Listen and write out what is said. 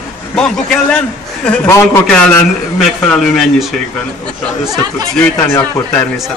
Bankok ellen? Bankok ellen megfelelő mennyiségben, hogyha össze tudsz gyűjteni, akkor természetesen.